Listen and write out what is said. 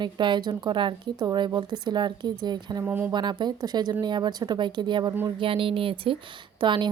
একটু আয়োজন করা আর কি। তো ওরাই বলতেছিল আর কি যে এখানে মোমো বানাবে, তো সেই জন্যই আবার ছোটো ভাইকে দিয়ে আবার মুরগি আনিয়ে নিয়েছি। তো আনিয়ে।